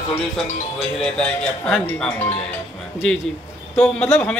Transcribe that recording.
Solution वही रहता है कि आपका काम हो जाए उसमें। जी जी, तो मतलब हमें।